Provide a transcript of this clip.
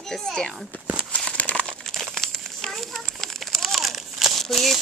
This down. Will you